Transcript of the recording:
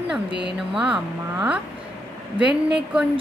வேணுமா அம்மா? வெண்ணெய் கொஞ்சம்.